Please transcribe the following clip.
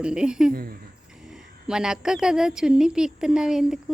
మన అక్క కదా, చున్నీ పీకుతున్నావు ఎందుకు?